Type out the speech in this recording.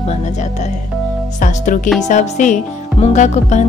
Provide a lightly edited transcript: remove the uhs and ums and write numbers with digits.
माना जाता है। शास्त्रों के हिसाब से मूंगा को पहन।